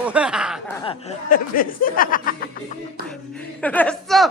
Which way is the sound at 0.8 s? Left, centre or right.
Left.